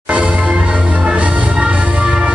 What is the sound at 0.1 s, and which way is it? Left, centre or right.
Music, right.